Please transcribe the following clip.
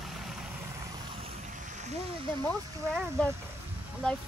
This is the most rare duck, and I